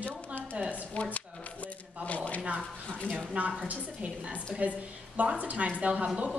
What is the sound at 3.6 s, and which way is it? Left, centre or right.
A woman's voice, right.